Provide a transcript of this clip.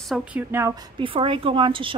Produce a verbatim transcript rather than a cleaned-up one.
So cute. Now, before I go on to show